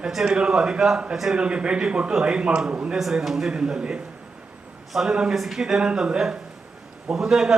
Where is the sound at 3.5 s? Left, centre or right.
Centre.